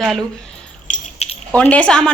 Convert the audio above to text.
వండే సామాన్.